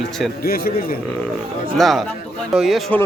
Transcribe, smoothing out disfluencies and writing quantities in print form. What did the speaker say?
দিচ্ছেন না, ইয়ে 16।